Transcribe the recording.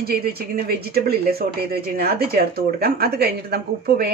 ചെയ്ത് വെച്ചിരിക്കുന്ന വെജിറ്റബിൾ ഇല്ലേ, സോട്ട് ചെയ്ത് വെച്ചിരിക്കുന്നത്, അത് ചേർത്ത് കൊടുക്കാം. അത് കഴിഞ്ഞിട്ട് നമുക്ക് ഉപ്പ്.